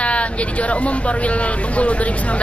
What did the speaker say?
Menjadi juara umum Porwil Bengkulu 2019.